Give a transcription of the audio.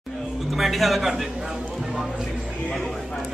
توں کمنٹ زیادہ کر دے۔